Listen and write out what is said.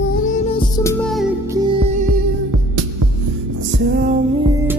Wanting us to make it. Tell me.